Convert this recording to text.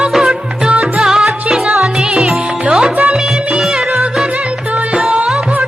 గుట్టు దాచినానే, లోకమేమి ఎరుగనంటూ.